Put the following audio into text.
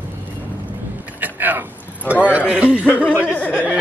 All right, man. Like I said.